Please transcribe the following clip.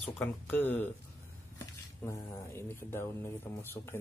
Masukkan ke, nah ini ke daunnya kita masukin.